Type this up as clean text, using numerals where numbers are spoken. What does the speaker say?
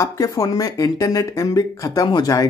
आपके फ़ोन में internet MB खत्म हो जाएगा।